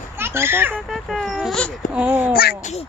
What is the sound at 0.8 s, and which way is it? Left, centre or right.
Speech, centre.